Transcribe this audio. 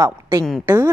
Mộng tình tứ.